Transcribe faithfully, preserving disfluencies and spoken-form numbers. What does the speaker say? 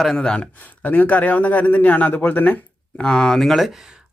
പറയുന്നതാണ്. അത് നിങ്ങൾക്ക് അറിയാവുന്ന കാര്യം തന്നെയാണ്. അതുപോലെ തന്നെ നിങ്ങൾ.